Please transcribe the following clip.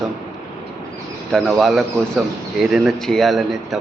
తన వాళ్ళ కోసం ఏదైనా చేయాలనే.